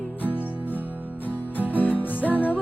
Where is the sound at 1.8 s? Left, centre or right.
Left.